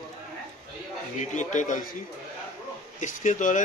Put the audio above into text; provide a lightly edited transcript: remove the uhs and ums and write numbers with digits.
MediaTek IC। इसके द्वारा।